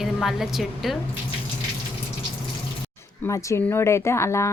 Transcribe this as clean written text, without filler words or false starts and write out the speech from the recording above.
ఇది మల్లె చెట్టు. మా చిన్నోడైతే అలా.